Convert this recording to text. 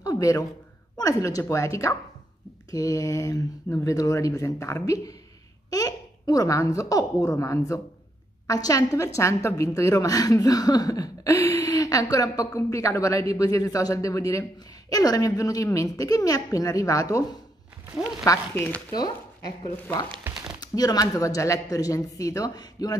Ovvero una silloge poetica, che non vedo l'ora di presentarvi, e un romanzo, o un romanzo. Al 100% ho vinto il romanzo. È ancora un po' complicato parlare di poesia sui social, devo dire. E allora mi è venuto in mente che mi è appena arrivato un pacchetto, eccolo qua, di un romanzo che ho già letto e recensito, di uno